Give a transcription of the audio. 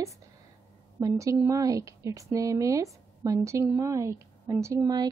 Munching Mike. Its name is Munching Mike. Munching Mike.